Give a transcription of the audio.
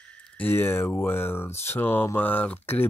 Yeah, well, some are.